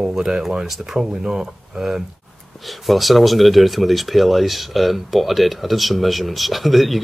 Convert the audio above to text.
All the data lines, they're probably not. Well, I said I wasn't going to do anything with these PLAs, but I did. I did some measurements. You